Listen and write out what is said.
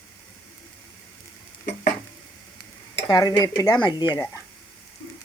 കറിവേപ്പില, മല്ലിയില.